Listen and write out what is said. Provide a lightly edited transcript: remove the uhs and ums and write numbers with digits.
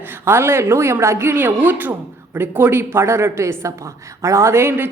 அல்லேலூயா. நம்முடைய அக்கினியை ஊற்றும், உடைய கொடி படரட்டும் ஏசப்பா. அழாதே என்று.